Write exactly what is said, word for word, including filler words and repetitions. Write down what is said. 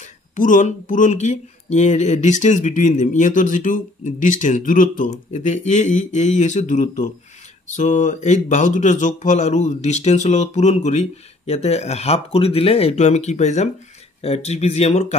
পূৰণ পূৰণ কি? Distance between them, ইহঁতৰ যিটো ডিষ্টেঞ্চ, দূৰত্ব। এতিয়া এ ই, এ ই হৈছে দূৰত্ব। চ' এই বাহু দুটাৰ যোগফল আৰু ডিষ্টেঞ্চৰ লগত পূৰণ কৰি ইয়াতে হাফ কৰি দিলে এইটো আমি কি পাই যাম? ট্ৰিপিজিয়ামৰ।